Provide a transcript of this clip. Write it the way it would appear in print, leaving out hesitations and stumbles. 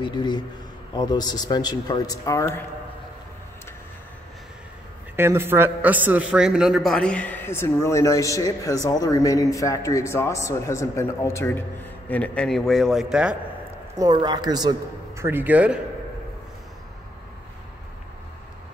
Duty all those suspension parts are. And the rest of the frame and underbody is in really nice shape, has all the remaining factory exhaust, so it hasn't been altered in any way like that. Lower rockers look pretty good.